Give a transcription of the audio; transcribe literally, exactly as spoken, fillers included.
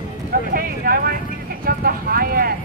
Okay, now I want to see who can jump the highest.